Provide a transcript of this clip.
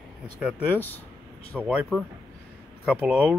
It's got this, which is a wiper, a couple of